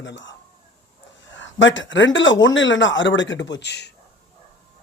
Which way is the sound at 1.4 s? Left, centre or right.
Left.